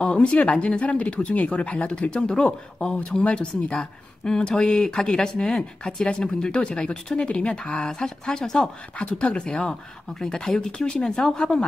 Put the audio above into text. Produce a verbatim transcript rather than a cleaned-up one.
어, 음식을 만지는 사람들이 도중에 이거를 발라도 될 정도로 어, 정말 좋습니다. 음, 저희 가게 일하시는, 같이 일하시는 분들도 제가 이거 추천해드리면 다 사, 사셔서 다 좋다 그러세요. 어, 그러니까 다육이 키우시면서 화분